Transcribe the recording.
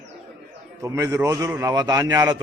9 రోజులు నవధాన్యాలతో.